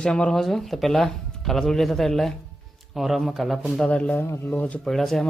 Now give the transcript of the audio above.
છે અમારું હજુ. તો પહેલાં કાલા તોડી લેતા હતા, એટલે અમારામાં કાલા ફૂમતા હતા, એટલે આટલું હજુ પડ્યા છે.